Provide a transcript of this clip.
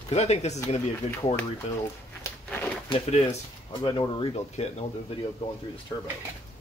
Because I think this is going to be a good core to rebuild. And if it is, I'll go ahead and order a rebuild kit and I'll do a video going through this turbo.